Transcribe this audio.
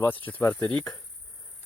24 рік.